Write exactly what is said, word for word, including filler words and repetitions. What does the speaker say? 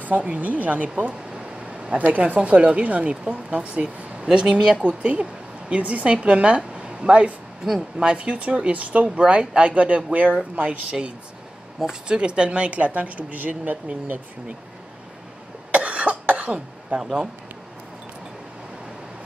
Fond uni, j'en ai pas. Avec un fond coloré, j'en ai pas. Donc, c'est. Là, je l'ai mis à côté. Il dit simplement: My, my future is so bright, I gotta wear my shades. Mon futur est tellement éclatant que je suis obligée de mettre mes lunettes fumées. Pardon.